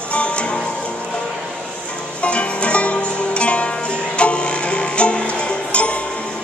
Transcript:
(no speech)